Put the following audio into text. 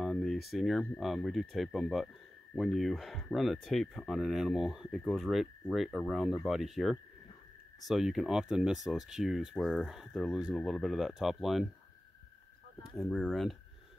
On the senior, we do tape them, but when you run a tape on an animal, it goes right around their body here. So you can often miss those cues where they're losing a little bit of that top line and rear end.